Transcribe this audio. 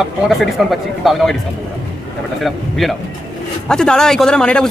তোমার কাছে ডিসকাউন্ট পাচ্ছি, কিন্তু আমি তোমাকে ডিসকাউন্ট দেবো না, ব্যাপারটা সেরকম বুঝে নাও। আচ্ছা দাঁড়া, এই কথাটা মানেটা।